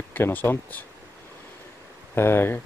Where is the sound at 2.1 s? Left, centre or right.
Left.